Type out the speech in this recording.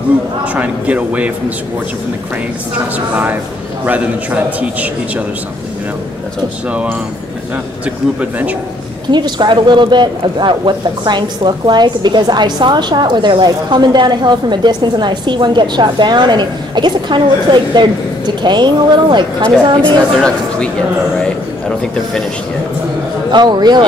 Group trying to get away from the scorch and from the cranks and trying to survive rather than trying to teach each other something, you know? That's awesome. So, yeah, it's a group adventure. Can you describe a little bit about what the cranks look like? Because I saw a shot where they're like coming down a hill from a distance, and I see one get shot down, and I guess it kind of looks like they're decaying a little, like kind of zombies. They're not complete yet, though, right? I don't think they're finished yet. Oh, really?